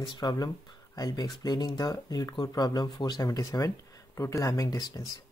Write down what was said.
This problem, I'll be explaining the LeetCode problem 477, total Hamming distance.